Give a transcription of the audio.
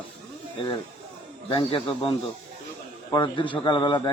এদের ব্যাংকে তো বন্ধ। পরের দিন সকালবেলা।